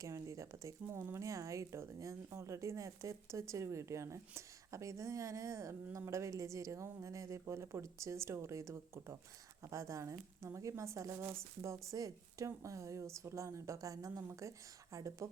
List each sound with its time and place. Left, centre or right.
0.0 s speech: right
11.9 s speech: right